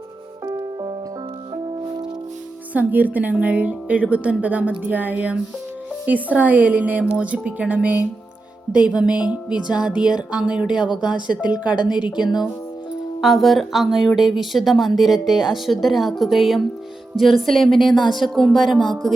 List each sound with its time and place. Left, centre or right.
0.4 s music: right
2.7 s speech: right
13.2 s speech: centre